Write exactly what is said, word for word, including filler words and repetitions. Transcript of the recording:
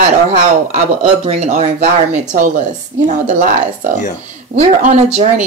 Or how our upbringing or environment told us, you know, the lies. So Yeah. we're on a journey.